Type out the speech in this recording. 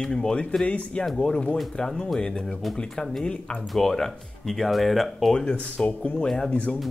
Game Mode 3 e agora eu vou entrar no Enderman. Eu vou clicar nele agora. E galera, olha só como é a visão do